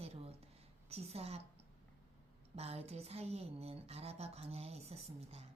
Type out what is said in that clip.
디사합 마을들 사이에 있는 아라바 광야에 있었습니다.